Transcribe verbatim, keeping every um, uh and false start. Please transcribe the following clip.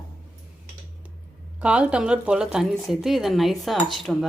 கால் tumbler போல் தண்ணி சேர்த்து இதை நைஸாக அரைச்சிட்டு வந்தால்.